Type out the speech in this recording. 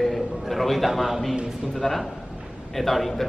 52 hizkuntzetara, eta hori.